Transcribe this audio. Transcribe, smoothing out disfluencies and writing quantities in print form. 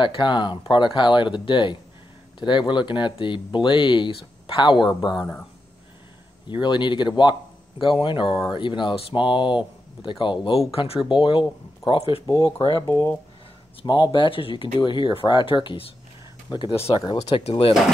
Com product highlight of the day. Today we're looking at the Blaze PowerBurner. You really need to get a wok going, or even a small, what they call low country boil, crawfish boil, crab boil, small batches, you can do it here. Fried turkeys. Look at this sucker. Let's take the lid off.